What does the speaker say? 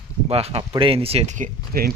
బా అప్పుడే అయింది చేతికి పెయింట్.